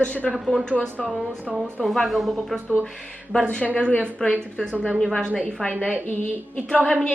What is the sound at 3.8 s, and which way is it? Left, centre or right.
Speech, left.